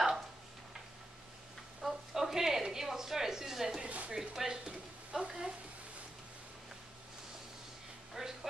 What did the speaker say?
Oh. Okay, the game will start as soon as I finish the first question. Okay. First